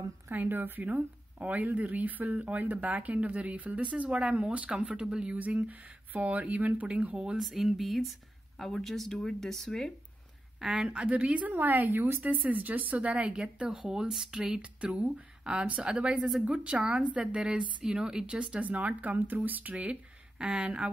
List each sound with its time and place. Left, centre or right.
0.3 s speech: right
1.4 s speech: right; by 5.3 s centre
5.3 s speech: right
7.3 s speech: centre
10.6 s speech: centre; by 12.2 s right
12.2 s speech: right
18.6 s speech: right